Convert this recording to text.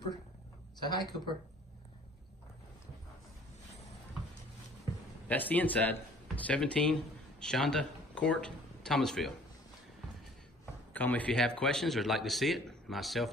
Say hi, Cooper. That's the inside. 17 Shonda Court, Thomasville. Call me if you have questions or would like to see it. My cell